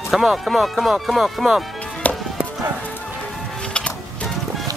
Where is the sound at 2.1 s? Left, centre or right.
Left.